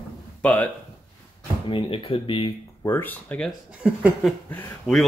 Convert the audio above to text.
But, I mean, it could be worse, I guess. We